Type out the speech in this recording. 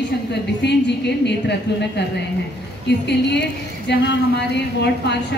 शंकर बिसेन जी के नेतृत्व में कर रहे हैं। इसके लिए जहां हमारे वार्ड पार्षद।